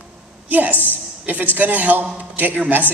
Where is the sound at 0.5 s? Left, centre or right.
Right.